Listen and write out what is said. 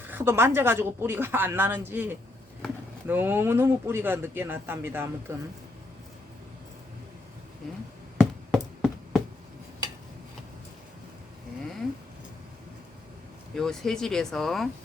하도 만져가지고 뿌리가 안 나는지 너무너무 뿌리가 늦게 났답니다. 아무튼 예. 예. 요 세 집에서.